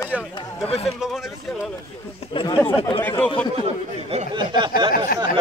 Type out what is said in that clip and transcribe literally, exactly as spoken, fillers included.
To bych jsem dlouho neviděl, hele. Pěknou fotku.